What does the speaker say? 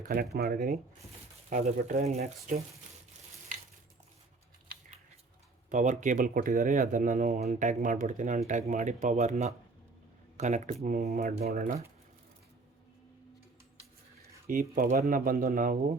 Connect ಮಾಡಿದ್ದೀನಿ. ಅದು ಬಿಟ್ಟರೆ next power cable ಕೊಟ್ಟಿದ್ದಾರೆ. ಅದನ್ನು ನಾನು ಅನ್ಟ್ಯಾಗ್ ಮಾಡಿಬಿಡ್ತೀನಿ. ಅನ್ಟ್ಯಾಗ್ ಮಾಡಿ ಪವರ್ನ ಕನೆಕ್ಟ್ ಮಾಡಿ ನೋಡೋಣ. ಈ ಪವರ್ನ ಬಂದು ನಾವು.